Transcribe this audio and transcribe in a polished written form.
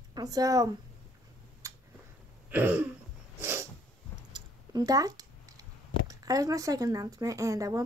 So, that is my second announcement, and I won't.